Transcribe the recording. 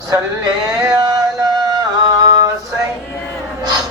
সাল্লি আলা।